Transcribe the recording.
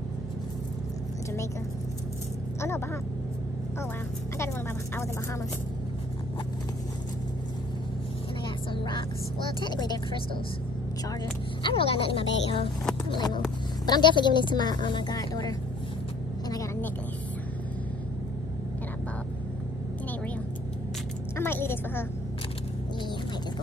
Jamaica. Oh no, Bahamas. Oh wow. I got this one I was in Bahamas. And I got some rocks. Well, technically they're crystals. Charger. I don't got nothing in my bag, y'all. I'm lame. But I'm definitely giving this to my goddaughter. And I got a necklace that I bought. It ain't real. I might leave this for her. Yeah, I might just go.